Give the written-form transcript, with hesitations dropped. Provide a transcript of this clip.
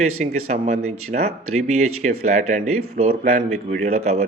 ఫేసింగ్కి సంబంధించిన 3 BHK flat అండి. Floor plan మీకు వీడియోలో కవర్.